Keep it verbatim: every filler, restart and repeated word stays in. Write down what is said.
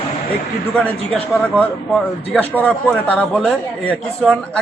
একটি দোকানে জিজ্ঞাসা করার জিজ্ঞাসা করার পরে তারা বলে কিছুক্ষণ।